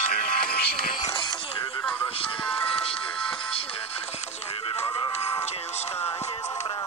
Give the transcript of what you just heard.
Śnieg, śnieg, kiedy pada śnieg, śnieg, śnieg, kiedy pada. Ciężka jest praca.